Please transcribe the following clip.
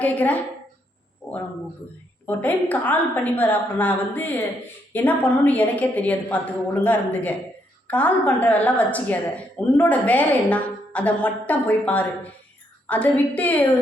கேட்குறேன்? போகிறோம். ஒரு டைம் கால் பண்ணி பாரு, அப்புறம் நான் வந்து என்ன பண்ணணும்னு எனக்கே தெரியாது. பார்த்துக்க, ஒழுங்காக இருந்துக்க. கால் பண்ணுற வேலை வச்சுக்காத. உன்னோட வேலை என்ன அதை மட்டும் போய் பாரு. அதை விட்டு.